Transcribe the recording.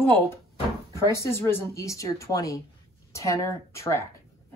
Hope, Christ is Risen Easter 20 tenor track.